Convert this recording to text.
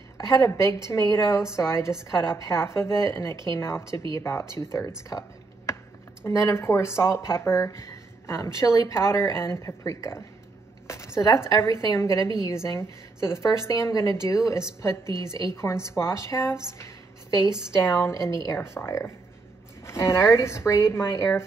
I had a big tomato, so I just cut up half of it and it came out to be about 2/3 cup. And then of course, salt, pepper, chili powder, and paprika. So that's everything I'm gonna be using. So the first thing I'm gonna do is put these acorn squash halves face down in the air fryer. And I already sprayed my air